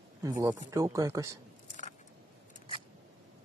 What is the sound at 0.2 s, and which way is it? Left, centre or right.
Speech, centre.